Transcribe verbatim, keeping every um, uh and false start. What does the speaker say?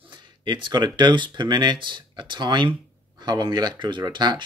It's got a dose per minute, a time, how long the electrodes are attached.